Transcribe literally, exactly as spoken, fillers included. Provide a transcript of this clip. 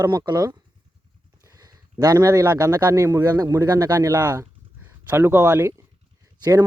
మొక్కలు దాని మీద ఇలా గంధకాన్ని ముడి ముడి గంధకాన్ని ఇలా చల్లుకోవాలి. చేను.